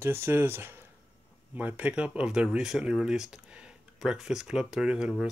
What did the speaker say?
This is my pickup of the recently released Breakfast Club 30th anniversary.